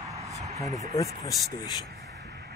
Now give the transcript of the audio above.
Some kind of earth crust station.